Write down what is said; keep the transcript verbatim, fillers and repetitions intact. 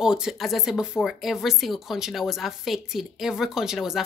Out to, as I said before, every single country that was affected, every country that was